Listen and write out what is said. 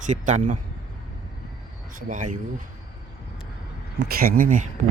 10 ตันเนาะ สบายอยู่ มันแข็งนี่ไง ปู